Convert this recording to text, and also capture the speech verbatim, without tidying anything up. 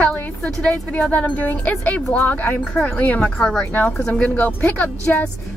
Kelly. So today's video that I'm doing is a vlog. I am currently in my car right now because I'm gonna go pick up Jess.